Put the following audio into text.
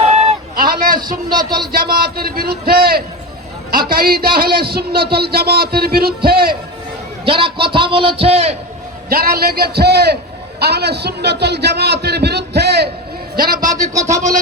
আহলে সুন্নাতুল জামাতের বিরুদ্ধে, আকাইদ আহলে সুন্নাতুল জামাতের বিরুদ্ধে যারা কথা বলেছে, যারা লেগেছে আহলে সুন্নাতুল জামাতের বিরুদ্ধে যারা বাজে কথা বলে।